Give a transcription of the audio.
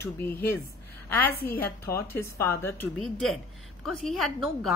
To be his, as he had thought his father to be dead, because he had no